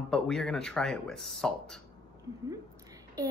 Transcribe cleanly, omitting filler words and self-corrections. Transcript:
But we are gonna try it with salt. Mm-hmm.